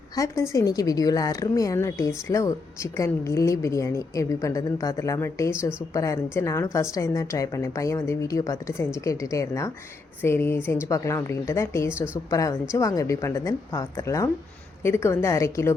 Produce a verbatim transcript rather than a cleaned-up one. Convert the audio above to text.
Hi friends, இன்றைக்கி வீடியோவில் அருமையான டேஸ்ட்டில் சிக்கன் கில்லி பிரியாணி எப்படி பண்ணுறதுன்னு பார்த்துடலாமா? டேஸ்ட்டு சூப்பராக இருந்துச்சு. நானும் ஃபஸ்ட் டைம் தான் ட்ரை பண்ணேன். பையன் வந்து வீடியோ பார்த்துட்டு செஞ்சு கேட்டுகிட்டே இருந்தான். சரி செஞ்சு பார்க்கலாம் அப்படின்ட்டு தான் டேஸ்ட்டு சூப்பராக இருந்துச்சு. வாங்க எப்படி பண்ணுறதுன்னு பார்த்துடலாம். இதுக்கு வந்து அரை கிலோ.